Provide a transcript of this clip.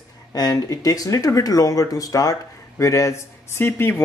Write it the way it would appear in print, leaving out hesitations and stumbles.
and it takes a little bit longer to start, whereas CP1